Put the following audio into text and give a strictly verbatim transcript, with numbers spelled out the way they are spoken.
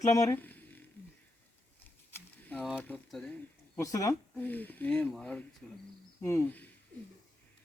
ఎట్లా మరి? ఆటో వస్తుంది. వస్తుందా? ఏం ఆడు. ఉమ్.